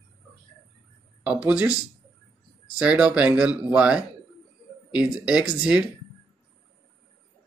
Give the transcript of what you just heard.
Opposite side of angle Y is XZ.